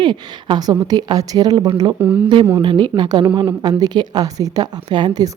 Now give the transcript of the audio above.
ఆ సుమతి ఆ చీరల బండిలో ఉందేమోనని నాకు అనుమానం. అందుకే ఆ సీత ఆ ఫ్యాన్ తీసుకు.